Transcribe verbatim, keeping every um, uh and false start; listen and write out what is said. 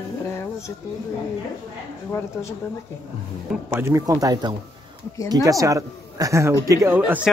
Para elas e tudo, e agora estou ajudando aqui. Uhum. Pode me contar então. O que, que, que a senhora... o que, que a senhora